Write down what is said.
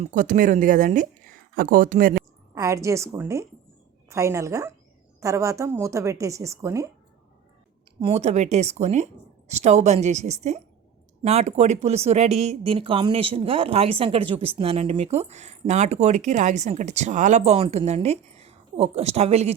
కొత్తిమీర ఉంది కదండి, ఆ కొత్తిమీరని యాడ్ చేసుకోండి ఫైనల్గా. తర్వాత మూత పెట్టేసుకొని స్టవ్ బంద్ చేసేస్తే నాటుకోడి పులుసు రెడీ. దీని కాంబినేషన్గా రాగి సంకటి చూపిస్తున్నానండి మీకు. నాటుకోడికి రాగి సంకటి చాలా బాగుంటుందండి. ఒక స్టవ్ వెలిగి.